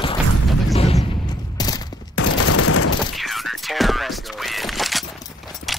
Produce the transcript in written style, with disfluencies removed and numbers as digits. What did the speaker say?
I think it's good. Oh my god.